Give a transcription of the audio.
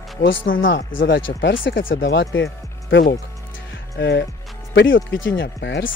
Основна задача персика – це давати пилок. В період квітіння